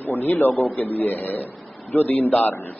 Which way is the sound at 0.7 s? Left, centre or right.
Left.